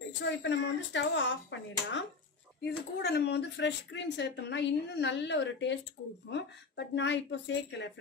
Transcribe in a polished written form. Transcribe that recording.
So இப்போ நம்ம வந்து ஸ்டவ் ஆஃப் பண்ணிடலாம். இது கூட நம்ம வந்து ஃப்ரெஷ் க்ரீம் சேர்த்தோம்னா இன்னும் நல்ல ஒரு டேஸ்ட் கொடுக்கும். பட் நான் இப்போ சேர்க்கலை.